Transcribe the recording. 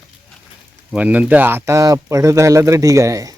मग नंतर आता पडत राहिला तर ठीक आहे.